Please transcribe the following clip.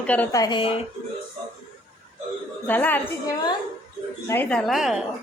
करत आहे. झालं आरती जेवण? नाही झालं.